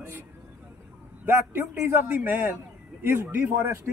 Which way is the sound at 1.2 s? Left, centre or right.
Right.